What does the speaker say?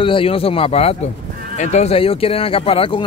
Los desayunos son más baratos. Entonces ellos quieren acaparar con